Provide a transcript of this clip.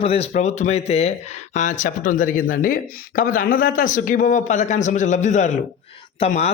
ఆంధ్రప్రదేశ్ ప్రభుత్వం అయితే చెప్పడం జరిగిందండి. కాబట్టి అన్నదాత సుఖీభవ పథకానికి సంబంధించిన లబ్ధిదారులు తమ